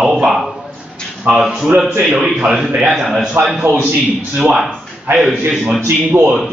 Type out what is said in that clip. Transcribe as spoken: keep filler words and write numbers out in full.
法。啊，除了最容易考的是等一下讲的穿透性之外，还有一些什么经过。